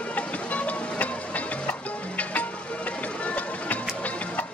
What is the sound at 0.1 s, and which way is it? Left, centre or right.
Music, left.